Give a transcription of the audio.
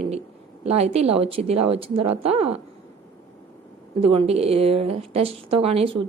ఇలా అయితే ఇలా వచ్చింది. ఇలా వచ్చిన తర్వాత ఇదిగోండి టెస్ట్తో కానీ.